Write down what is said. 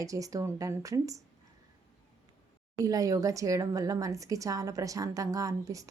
చేస్తూ ఉంటాను ఫ్రెండ్స్. ఇలా యోగా చేయడం వల్ల మనసుకి చాలా ప్రశాంతంగా అనిపిస్తుంది.